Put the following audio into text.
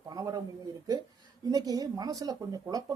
பணவரவும் இருக்கு. இன்னைக்கு மனசுல கொஞ்சம் குழப்பம்.